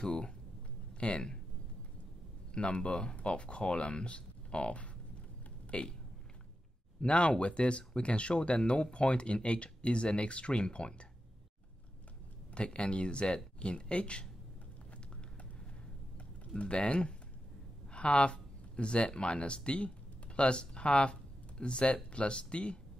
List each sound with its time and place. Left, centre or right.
0.0 s speech: left
2.5 s speech: left
7.0 s speech: left
12.5 s speech: left
16.5 s speech: left